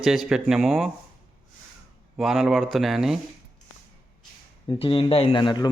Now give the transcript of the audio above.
చేసి పెట్టినాము, వానలు పడుతున్నాయని ఇంటి నిండా అయింది అన్నట్లు.